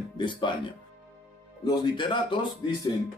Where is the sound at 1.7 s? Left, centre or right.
Centre.